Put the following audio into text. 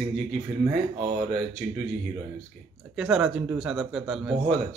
सिंह जी की फिल्म है और चिंटू जी हीरो हैं उसके। कैसा रहा चिंटू के साथ आपका तालमेल? बहुत अच्छा।